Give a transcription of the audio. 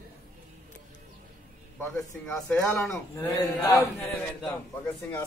భగత్ సింగ్ ఆశయాలను భగత్ సింగ్.